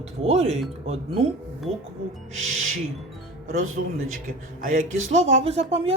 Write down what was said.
Утворюють одну букву «Щ». Розумнички, а які слова ви запам'ятали?